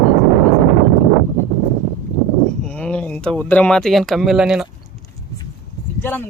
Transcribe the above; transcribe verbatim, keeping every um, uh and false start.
ಹ್ಞೂ, ಇಂಥ ಉದ್ರ ಮಾತಿಗೇನು ಕಮ್ಮಿ ಇಲ್ಲ ನೀನು. ನಿಜ.